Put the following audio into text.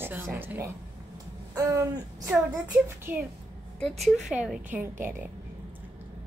Sit on the table. So the tooth fairy can't get it.